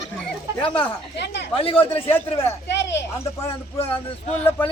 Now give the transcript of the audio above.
ஏமா பள்ளிக்கூடத்துல சேர்த்துருவேன். சரி. அந்த ஸ்கூல்ல பள்ளி.